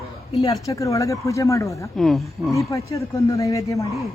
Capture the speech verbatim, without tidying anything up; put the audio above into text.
ಇಲ್ಲಿ ಅರ್ಚಕರು ಒಳಗೆ ಪೂಜೆ ಮಾಡುವಾಗ ಹ್ಞೂ ದೀಪ ಹಚ್ಚಿ ಅದಕ್ಕೊಂದು ನೈವೇದ್ಯ ಮಾಡಿ.